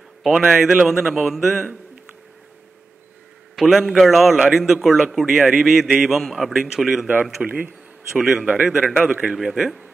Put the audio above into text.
போன இதில் வந்து நம்ம வந்து புலன்களால் அறிந்து கொள்ளக்கூடிய அறிவே தெய்வம் அப்படின்னு சொல்லியிருந்தாருன்னு சொல்லியிருந்தாரு. இது ரெண்டாவது கேள்வி. அது.